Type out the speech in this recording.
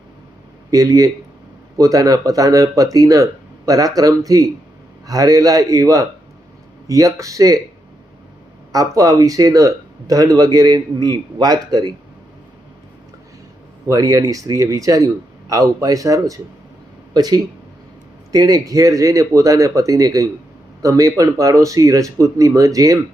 પેલીએ પોતાના પતિના પરાક્રમથી હારેલા એવા યક્ષે આપવા વિશેના ધન વગેરેની વાત કરી. વાણિયાની સ્ત્રીએ વિચાર્યું, આ ઉપાય સારો છે. પછી તેણે ઘેર જઈને પોતાના પતિને કહ્યું, તમે પણ પાડોશી રજપૂતની જેમ.